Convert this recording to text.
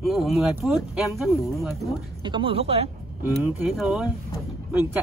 Ngủ 10 phút, em giấc ngủ 10 phút. Thì có 10 phút rồi em. Ừ, thế thôi. Mình chạy.